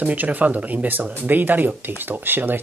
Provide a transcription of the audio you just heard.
Mutual Fund の investor のレイ・ダリオっていう人、知らない。